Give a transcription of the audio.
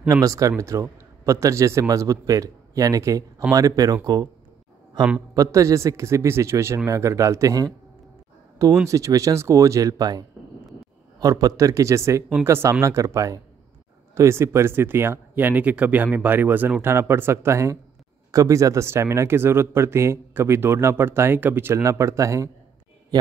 नमस्कार मित्रों, पत्थर जैसे मजबूत पैर यानी कि हमारे पैरों को हम पत्थर जैसे किसी भी सिचुएशन में अगर डालते हैं तो उन सिचुएशंस को वो झेल पाएँ और पत्थर के जैसे उनका सामना कर पाएँ। तो ऐसी परिस्थितियाँ यानी कि कभी हमें भारी वज़न उठाना पड़ सकता है, कभी ज़्यादा स्टेमिना की ज़रूरत पड़ती है, कभी दौड़ना पड़ता है, कभी चलना पड़ता है। या।